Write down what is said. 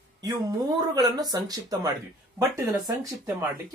ಇವು ಮೂರುಗಳನ್ನು ಸಂಕ್ಷಿಪ್ತ ಮಾಡಿದ್ವಿ. ಬಟ್ ಇದನ್ನ ಸಂಕ್ಷಿಪ್ತ ಮಾಡ್ಲಿಕ್ಕೆ.